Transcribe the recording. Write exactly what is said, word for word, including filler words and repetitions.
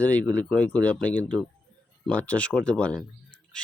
এইগুলি ক্রয় করে আপনি কিন্তু মাছ চাষ করতে পারেন।